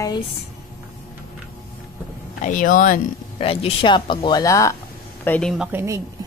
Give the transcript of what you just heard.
Guys. Ayun, radyo siya. Pag wala, pwedeng makinig.